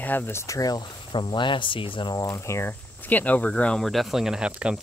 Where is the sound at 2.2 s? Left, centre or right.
Left.